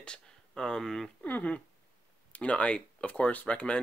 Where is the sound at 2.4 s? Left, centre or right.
Left.